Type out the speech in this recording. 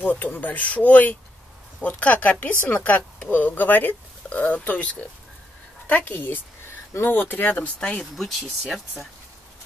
Вот он большой. Вот как описано, как говорит, то есть так и есть. Но вот рядом стоит бычье сердце.